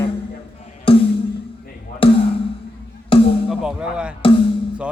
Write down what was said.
ก็บอกแล้วว่า